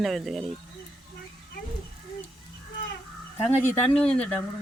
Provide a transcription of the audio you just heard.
என்ன வந்து கறி? தங்கச்சி தண்ணி கொஞ்சம் தட்டாங்க.